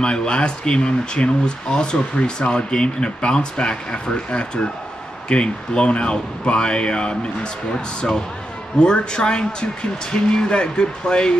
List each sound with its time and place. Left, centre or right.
0.0 s speech: left